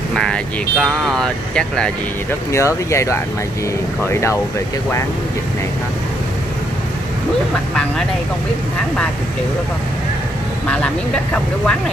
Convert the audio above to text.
Mà dì có chắc là dì rất nhớ cái giai đoạn mà dì khởi đầu về cái quán vịt này hả? Mướn mặt bằng ở đây con biết một tháng 30 triệu đó con. Mà làm miếng đất không, cái quán này.